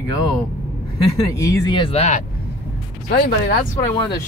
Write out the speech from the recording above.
Go. Easy as that. So anybody, that's what I wanted to